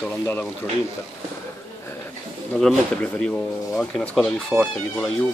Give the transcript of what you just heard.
L'andata contro l'Inter. Naturalmente preferivo anche una squadra più forte tipo la Juve.